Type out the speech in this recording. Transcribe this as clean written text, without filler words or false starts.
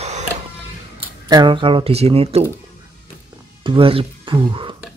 L kalau di sini itu 2000.